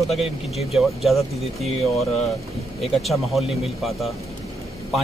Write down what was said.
होता है कि इनकी जेब इजाज़त नहीं देती और एक अच्छा माहौल नहीं मिल पाता।